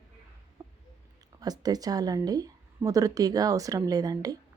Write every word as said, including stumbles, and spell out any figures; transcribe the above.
వస్తే చాలండి, ముదురు తీగ అవసరం లేదండి.